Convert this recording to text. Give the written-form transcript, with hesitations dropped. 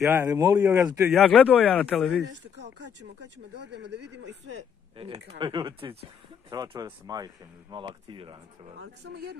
Ja ne molio ga, ja gledao ja na televiziji. Nešto kao kad ćemo da odemo da vidimo i sve. E, to je Ljutić. Treba čovjek da se majke, malo aktiviran, treba. Ali samo jedno.